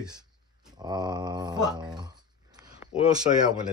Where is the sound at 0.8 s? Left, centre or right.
Centre.